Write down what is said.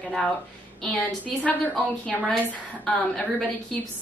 It out. And these have their own cameras. Everybody keeps